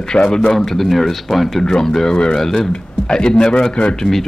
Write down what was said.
Traveled down to the nearest point to Drumderg where I lived. It never occurred to me